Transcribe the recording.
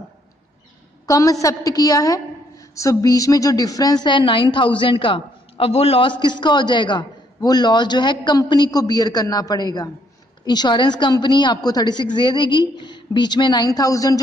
कम accept किया है। सो बीच में जो डिफरेंस है 9,000 का, अब वो लॉस किसका हो जाएगा? वो लॉस जो है कंपनी को बियर करना पड़ेगा। इंश्योरेंस कंपनी आपको 36 दे देगी, बीच में 9,000 जो।